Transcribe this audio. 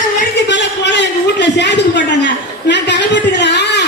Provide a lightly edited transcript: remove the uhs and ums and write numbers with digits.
மணிக்கு மேல போனா எங்க வீட்டுல சேர்த்துக்க மாட்டாங்க. நான் கிளம்பிட்டுக்கிறேன்.